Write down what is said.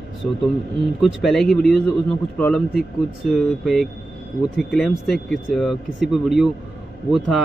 सो तो कुछ पहले की वीडियोस उसमें कुछ प्रॉब्लम थी, कुछ पे वो थे क्लेम्स थे, किसी पे वीडियो वो था।